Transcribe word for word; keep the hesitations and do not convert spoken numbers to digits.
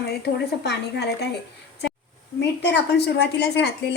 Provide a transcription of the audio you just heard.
थोडंसं पाणी घालत आहे. मीठ तर आपण सुरुवातीलाच घातलेलं.